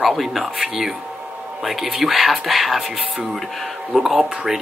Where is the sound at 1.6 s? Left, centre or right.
Centre.